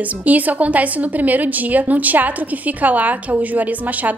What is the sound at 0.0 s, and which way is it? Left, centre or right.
A woman's voice, right.